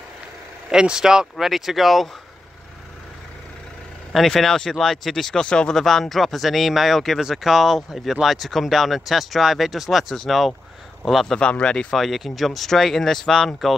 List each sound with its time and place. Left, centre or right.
0.7 s speech: centre
4.1 s speech: centre
11.3 s speech: centre
11.9 s speech: centre